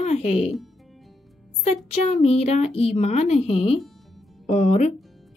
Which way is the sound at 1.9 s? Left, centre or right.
Left.